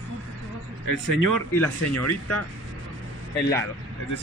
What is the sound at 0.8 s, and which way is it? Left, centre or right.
Speech, left.